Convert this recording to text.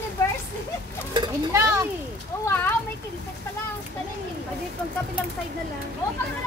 Universe. Ina! Oh wow, may kintot pala. Ay, di, pang kabilang side na lang. Oh,